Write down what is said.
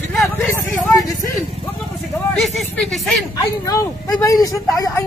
This is medicine. Huwag mo ko sigawan. This is medicine. I know. May violation tayo. I